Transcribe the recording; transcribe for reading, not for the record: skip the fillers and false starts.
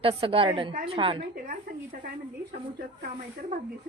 छोटस गार्डन छान. काय म्हणते माहितीये का संगीता, काय म्हणली, शमूच्याच काम आहे तर भाग्यश्री.